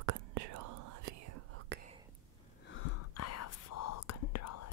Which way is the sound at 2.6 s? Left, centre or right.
Left.